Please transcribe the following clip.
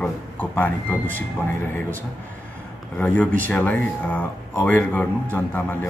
को पानी प्रदूषित बनाइरहेको छ र यो विषयलाई अवेर गर्नु, जनतामा।